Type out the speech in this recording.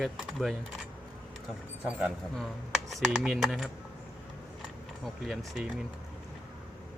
เบอร์ยัง ซ้ำกันครับ อ๋อ4 มิลนะครับ หกเหลี่ยม4 มิล